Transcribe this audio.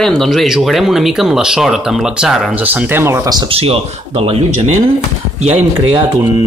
Doncs bé, jugarem una mica amb la sort, amb l'atzar. Ens assentem a la recepció de l'allotjament, ja hem creat un